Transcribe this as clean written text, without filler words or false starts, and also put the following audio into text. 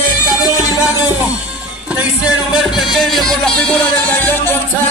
Cabrón y vago, te hicieron ver pequeño por la figura del Bailón González.